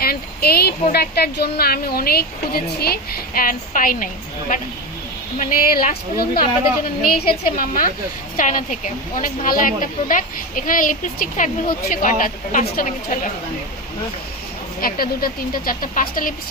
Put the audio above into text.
And এই প্রোডাক্টটার জন্য আমি অনেক খুঁজেছি অ্যান্ড পাই নাই, বাট মানে লাস্ট পর্যন্ত আপনাদের জন্য নিয়ে এসেছে মামা চায়না থেকে। অনেক ভালো একটা প্রোডাক্ট। এখানে লিপস্টিক থাকবে হচ্ছে কটা, পাঁচটা নাকি ছটা? একটা, দুটা, তিনটা, চারটা, পাঁচটা লিপস্টিক।